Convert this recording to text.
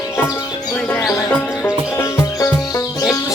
বয়ে যায় আমার।